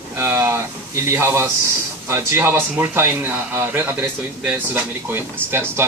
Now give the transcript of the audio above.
Ĝi havas multajn retadresojn de Sudameriko.